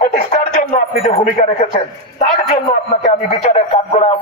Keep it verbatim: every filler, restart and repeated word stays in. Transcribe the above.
প্রতিষ্ঠার জন্য আপনি যে ভূমিকা রেখেছেন, তার জন্য আপনাকে আমি বিচারের কাঠগড়ায়।